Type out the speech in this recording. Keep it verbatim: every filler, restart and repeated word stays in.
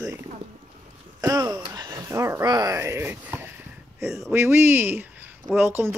Oh, all right. Wee wee. Welcome.